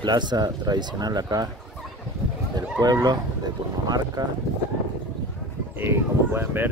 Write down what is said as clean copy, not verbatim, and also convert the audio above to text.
Plaza tradicional acá del pueblo de Purmamarca. Y como pueden ver,